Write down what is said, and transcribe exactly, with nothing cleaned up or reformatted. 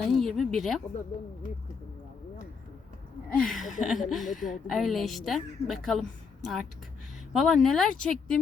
Ayın yirmi biri. O da benim büyük kızım ya, biliyor musun? O benim elimde doğdu. Öyle işte. Bakalım artık. Valla neler çektim.